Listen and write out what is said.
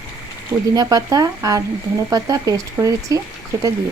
পুদিনা পাতা আর ধনে পাতা পেস্ট করেছি, সেটা দিয়ে।